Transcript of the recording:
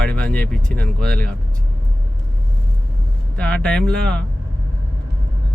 బడి బంద్ చేయించి నన్ను గోదలు కాపించి. ఆ టైంలో.